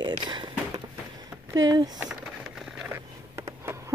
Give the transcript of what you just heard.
This.